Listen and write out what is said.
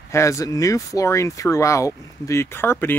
Has new flooring throughout. The carpeting